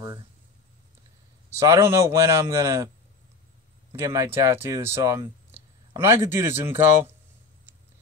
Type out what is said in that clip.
So I don't know when I'm gonna get my tattoo, so I'm not gonna do the Zoom call.